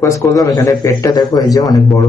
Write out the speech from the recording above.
Focus করলাম। এখানে পেটটা দেখো, এই যে অনেক বড়।